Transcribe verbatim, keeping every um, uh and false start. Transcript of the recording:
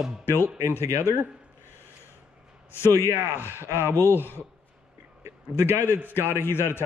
Built and together. So yeah, uh, we'll, the guy that's got it, he's out of town.